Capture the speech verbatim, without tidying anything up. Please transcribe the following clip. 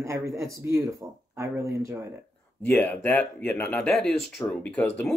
Everything. It's beautiful. I really enjoyed it. Yeah, that yeah. Now, now that is true because the movie.